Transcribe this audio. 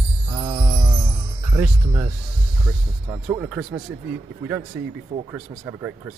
Ah, Christmas. Christmas time. Talking of Christmas, if we don't see you before Christmas, have a great Christmas.